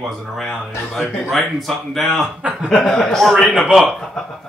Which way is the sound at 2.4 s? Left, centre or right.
Centre.